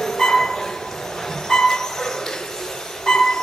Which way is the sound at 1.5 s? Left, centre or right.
Centre.